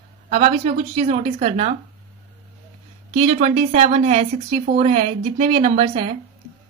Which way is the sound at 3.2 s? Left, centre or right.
Right.